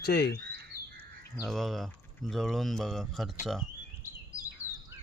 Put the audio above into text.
हा बघा, जळून बघा खर्चा.